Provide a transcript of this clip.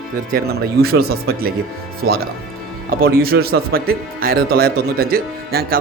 തീർച്ചയായിട്ടും നമ്മുടെ യൂഷ്വൽ സസ്പെക്റ്റിലേക്ക് സ്വാഗതം. അപ്പോൾ യൂഷ്വൽ സസ്പെക്റ്റ് 1995. ഞാൻ കഥ